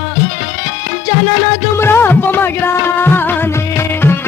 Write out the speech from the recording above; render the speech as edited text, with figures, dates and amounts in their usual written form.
جانانه دومره په ما ګرانې.